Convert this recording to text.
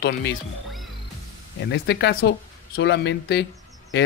Botón mismo. En este caso solamente.